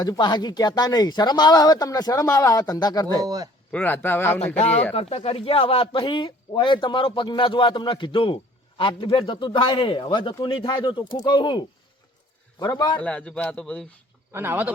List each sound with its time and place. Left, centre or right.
0.0 s speech: left
3.2 s speech: right
3.7 s speech: centre
5.5 s a man's voice: left
12.5 s a man's voice: left
13.0 s speech: centre
14.3 s speech: right